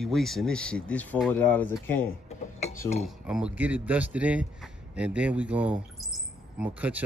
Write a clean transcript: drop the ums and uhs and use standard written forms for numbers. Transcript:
Wasting this shit. This $40 a can. So I'm gonna get it dusted in, and then I'm gonna cut.